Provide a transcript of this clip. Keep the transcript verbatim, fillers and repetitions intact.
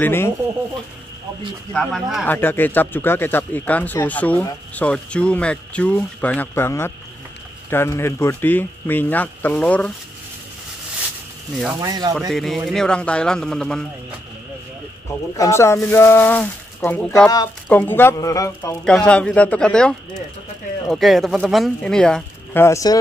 Ini ada kecap juga, kecap ikan, susu, soju, mekju, banyak banget. Dan hand body, minyak, telur. Ini ya, seperti ini. Ini orang Thailand, teman-teman. Kamsahamnida, kongkukap, kongkukap, kamsahamnida tokateo. Oke, teman-teman, ini ya hasil.